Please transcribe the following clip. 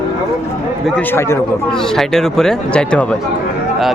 বিক্রি 60-এর উপর। 60-এর উপরে যাইতে হবে।